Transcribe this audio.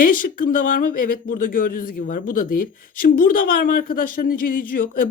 B şıkkımda var mı? Evet, burada gördüğünüz gibi var. Bu da değil. Şimdi burada var mı arkadaşlar? Niceleyici yok.